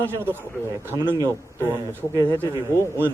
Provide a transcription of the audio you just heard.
시장도 가고. 네, 강릉역도 한번 소개해드리고 오늘.